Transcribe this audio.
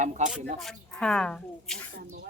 ำครับอยู่เนาะ ค่ะ